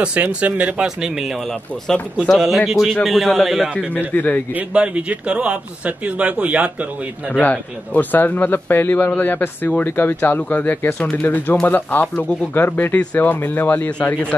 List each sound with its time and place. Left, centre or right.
0.0 s a man's voice: right
0.7 s a man's voice: centre
4.1 s a man's voice: left
4.7 s a man's voice: right
7.4 s a man's voice: left
13.8 s speech: left